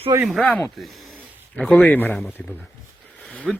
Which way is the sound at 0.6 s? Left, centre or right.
Centre.